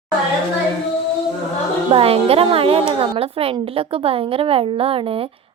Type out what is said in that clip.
ഭയങ്കര മഴയല്ലേ, നമ്മളെ ഫ്രണ്ടിലൊക്കെ ഭയങ്കര വെള്ളമാണ്.